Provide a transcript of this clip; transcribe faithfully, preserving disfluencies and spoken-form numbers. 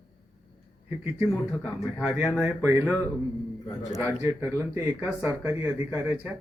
हे किती मोठं काम आहे. हरियाणा हे पहिलं अं, राज्य ठरलं आणि ते एकाच सरकारी अधिकाऱ्याच्या.